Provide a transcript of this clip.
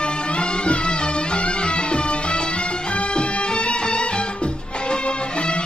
(no speech)